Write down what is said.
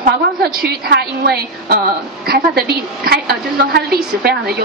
华光社区，它因为开发的就是说它的历史非常的悠。